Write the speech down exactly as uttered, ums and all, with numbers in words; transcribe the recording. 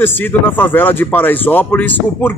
Acontecido na favela de Paraisópolis, o porquê.